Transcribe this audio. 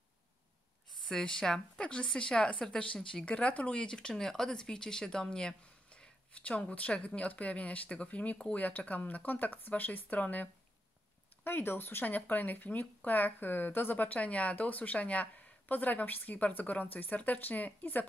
Sysia. Także Sysia, serdecznie Ci gratuluję, dziewczyny. Odezwijcie się do mnie w ciągu 3 dni od pojawienia się tego filmiku. Ja czekam na kontakt z Waszej strony. No i do usłyszenia w kolejnych filmikach. Do zobaczenia, do usłyszenia. Pozdrawiam wszystkich bardzo gorąco i serdecznie i zapraszam.